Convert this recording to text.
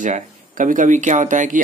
जाए। कभी कभी क्या होता है कि